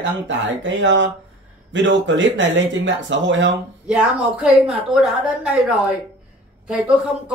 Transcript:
Đăng tải cái video clip này lên trên mạng xã hội không? Dạ, một khi mà tôi đã đến đây rồi thì tôi không.